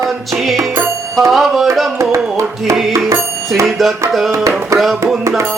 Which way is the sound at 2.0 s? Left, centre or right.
Right.